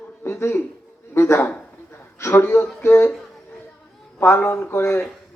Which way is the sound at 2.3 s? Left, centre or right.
Left.